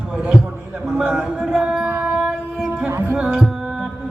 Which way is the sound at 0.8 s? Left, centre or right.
Centre.